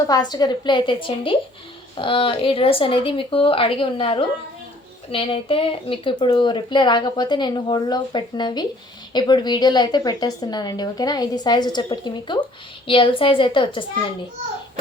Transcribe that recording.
ఫాస్ట్గా రిప్లై అయితే ఇచ్చండి. ఈ డ్రెస్ అనేది మీకు అడిగి ఉన్నారు. నేనైతే మీకు ఇప్పుడు రిప్లై రాకపోతే నేను హోల్డ్లో పెట్టినవి ఇప్పుడు వీడియోలో అయితే పెట్టేస్తున్నానండి, ఓకేనా? ఇది సైజ్ వచ్చేప్పటికి మీకు ఎల్ సైజ్ అయితే వచ్చేస్తుందండి.